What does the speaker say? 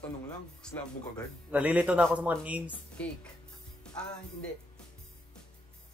Tanong lang, slam book agad. Nalilito na ako sa mga names. Cake. Ah, hindi.